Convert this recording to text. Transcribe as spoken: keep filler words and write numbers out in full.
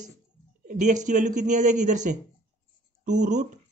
D x की value कितनी आ जाएगी इधर से? Two root.